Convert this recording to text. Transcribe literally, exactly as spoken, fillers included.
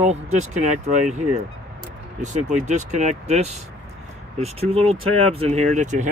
Disconnect right here. You simply disconnect this. There's two little tabs in here that you have.